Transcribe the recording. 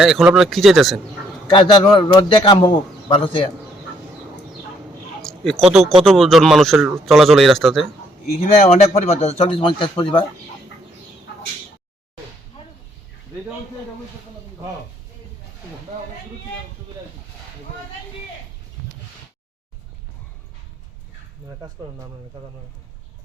এখন আপনারা কি চাইতেছেন? কাজটা রোদ দিয়ে কাম হোক ভালো সে। কত কত জন মানুষের চলাচল এই রাস্তাতে? এখানে অনেক পরিবার, 40-50 পরিবার। কাজ করেন না আপনারা, কাজ আপনারা।